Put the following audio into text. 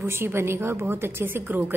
बुशी बनेगा और बहुत अच्छे से ग्रो।